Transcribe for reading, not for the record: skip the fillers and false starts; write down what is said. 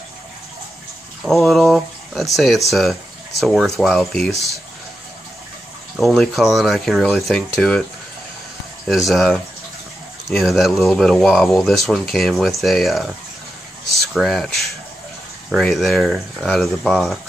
All in all, I'd say it's a worthwhile piece. The only con I can really think to it is you know, that little bit of wobble. This one came with a scratch right there out of the box.